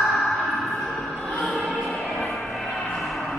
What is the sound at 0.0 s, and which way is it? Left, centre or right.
Music, centre.